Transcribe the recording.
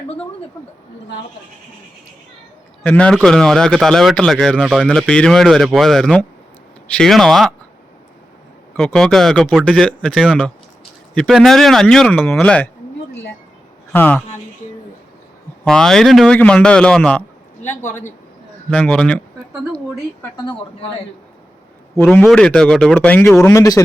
എന്നാർക്കും ഒരാൾക്ക് തലവെട്ടലൊക്കെ ആയിരുന്നു കേട്ടോ. ഇന്നലെ പീരുമേട് വരെ പോയതായിരുന്നു. ക്ഷീണമാ. കൊക്കോക്കെ ഒക്കെ പൊട്ടിച്ച് വെച്ചേക്കുന്നുണ്ടോ? ഇപ്പൊ എന്നാ രൂപയാണ്? 500 ഉണ്ടെന്ന് തോന്നുന്നു അല്ലേ? 500ഇല്ല. ആ, 1000 രൂപയ്ക്ക് മണ്ട വില വന്നാ. എല്ലാം കുറഞ്ഞു. എല്ലാം കുറഞ്ഞു. പെട്ടെന്ന് കൂടി പെട്ടെന്ന് കുറഞ്ഞു അല്ലേ? ഉറുമ്പൂടി ഇട്ടേക്കോട്ടെ. ഇവിടെ ഭയങ്കര ഉറുമ്പിന്റെ ശല്യം.